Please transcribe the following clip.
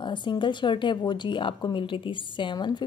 Single shirt है वो जी आपको मिल रही थी 750।